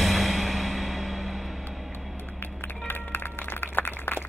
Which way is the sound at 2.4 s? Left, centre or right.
Left.